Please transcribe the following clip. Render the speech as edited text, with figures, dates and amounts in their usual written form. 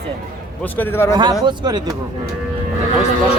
বুঝ করে দিতে পারবেন? হ্যাঁ, বুঝ করে দেবো।